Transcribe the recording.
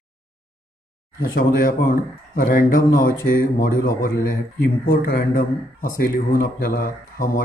याच्यामध्ये आपण रँडम नावाचे मॉड्यूल वापरलेले आहे. इम्पोर्ट रँडम असे लिहून आपल्याला हा मॉड्यूल.